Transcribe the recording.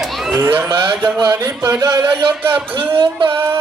เลียงมาจังหวะนี้เปิดได้แล้วยกกลับคืนมา